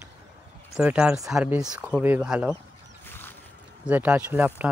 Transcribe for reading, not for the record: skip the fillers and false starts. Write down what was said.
তো এটার সার্ভিস খুবই ভালো, যেটা আসলে আপনার।